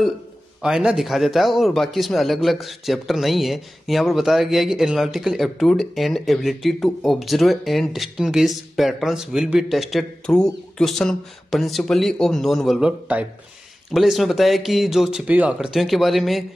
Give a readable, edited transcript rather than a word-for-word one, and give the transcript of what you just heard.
आईना दिखा देता है और बाकी इसमें अलग अलग चैप्टर नहीं है। यहाँ पर बताया गया है कि analytical aptitude and ability to observe and distinguish patterns will be tested through question principally of non verbal type. बोले इसमें बताया कि जो छिपी हुई आकृतियों के बारे में।